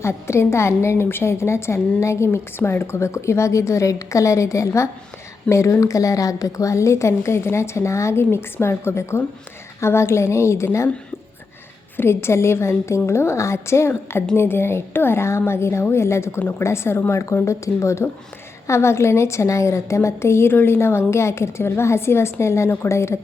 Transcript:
10ರಿಂದ 12 ನಿಮಿಷ ಇದನ್ನು ಚೆನ್ನಾಗಿ ಮಿಕ್ಸ್ ಮಾಡ್ಕೋಬೇಕು. ಇವಾಗ ಇದು ರೆಡ್ ಕಲರ್ ಇದೆ ಅಲ್ವಾ, ಮೆರೂನ್ ಕಲರ್ ಆಗಬೇಕು. ಅಲ್ಲಿ ತನಕ ಇದನ್ನು ಚೆನ್ನಾಗಿ ಮಿಕ್ಸ್ ಮಾಡ್ಕೋಬೇಕು. ಆವಾಗಲೇ ಇದನ್ನು ಫ್ರಿಜ್ಜಲ್ಲಿ ಒಂದು ತಿಂಗಳು, ಆಚೆ 15 ದಿನ ಇಟ್ಟು ಆರಾಮಾಗಿ ನಾವು ಎಲ್ಲದಕ್ಕೂ ಕೂಡ ಸರ್ವ್ ಮಾಡಿಕೊಂಡು ತಿನ್ಬೋದು. ಆವಾಗಲೇ ಚೆನ್ನಾಗಿರುತ್ತೆ. ಮತ್ತು ಈರುಳ್ಳಿ ನಾವು ಹಂಗೆ ಹಾಕಿರ್ತೀವಲ್ವ, ಹಸಿ ವಾಸನೆ ಎಲ್ಲನೂ ಕೂಡ ಇರುತ್ತೆ.